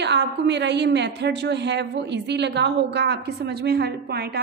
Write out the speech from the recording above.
आपको मेरा ये मेथड जो है वो इजी लगा होगा, आपकी समझ में हर पॉइंट।